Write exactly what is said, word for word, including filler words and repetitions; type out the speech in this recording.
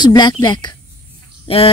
Black black. Uh,